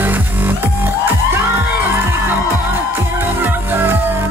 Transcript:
Don't mistake, don't wanna hear another.